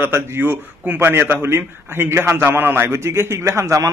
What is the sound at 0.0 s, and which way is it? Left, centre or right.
A man's voice, right.